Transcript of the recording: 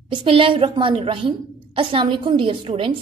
बिस्मिल्लाहिर्रहमानिर्रहीम। अस्सलाम वालेकुम डियर स्टूडेंट्स।